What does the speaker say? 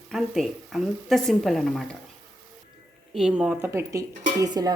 అంతే, అంత సింపుల్ అన్నమాట. ఈ మూత పెట్టి తీసేలా.